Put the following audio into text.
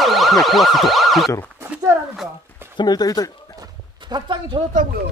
선배님 큰일 났어요. 진짜로. 진짜라니까. 선배님 일단. 닭장이 젖었다고요.